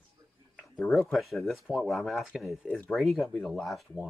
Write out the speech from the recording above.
The real question at this point, what I'm asking is, is Brady going to be the last one?